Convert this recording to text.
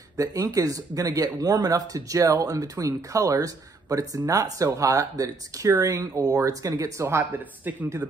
The ink is gonna get warm enough to gel in between colors, but it's not so hot that it's curing or it's gonna get so hot that it's sticking to the